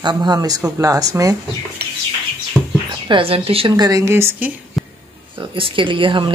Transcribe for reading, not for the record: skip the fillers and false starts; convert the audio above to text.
अब हम इसको ग्लास में प्रेजेंटेशन करेंगे इसकी। तो इसके लिए हमने।